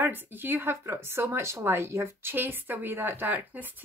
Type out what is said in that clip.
You have brought so much light. You have chased away that darkness.